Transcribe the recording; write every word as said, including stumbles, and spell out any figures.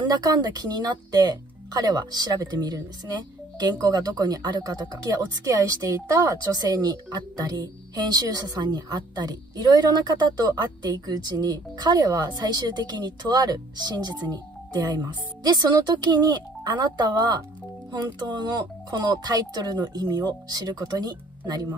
なんだかんだ気になって彼は調べてみるんですね。原稿がどこにあるかとか、お付き合いしていた女性に会ったり、編集者さんに会ったり、いろいろな方と会っていくうちに、彼は最終的にとある真実に出会います。で、その時にあなたは本当のこのタイトルの意味を知ることになります。